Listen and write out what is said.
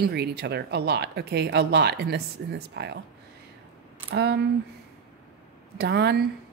Angry at each other a lot, okay? A lot in this pile. Don.